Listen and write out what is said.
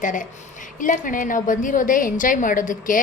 ಇಲ್ಲ ಕಣೆ, ನಾವು ಬಂದಿರೋದೇ ಎಂಜಾಯ್ ಮಾಡೋದಕ್ಕೆ.